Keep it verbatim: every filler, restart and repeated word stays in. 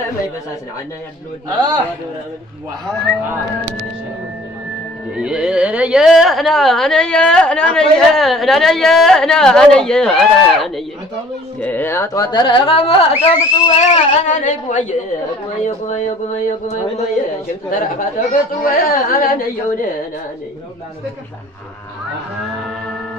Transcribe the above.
ما يبساسنا عنا يعدلون.